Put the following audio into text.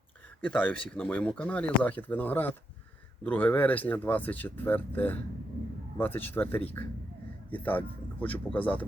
Вітаю всіх на моєму каналі Захід Виноград, 2 вересня, 24 рік. І так, хочу показати.